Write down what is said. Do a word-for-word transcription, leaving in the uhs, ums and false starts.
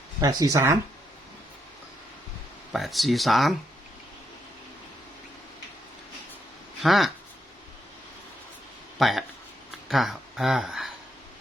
แปดสี่สาม แปดสี่สาม ห้า แปด เก้าอ่า